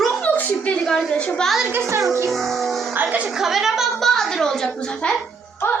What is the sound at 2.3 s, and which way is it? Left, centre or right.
Music, centre.